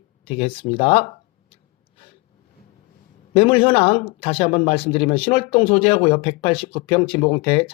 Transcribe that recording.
되겠습니다. 매물 현황 다시 한번 말씀드리면 신월동 소재하고요. 189평 지목은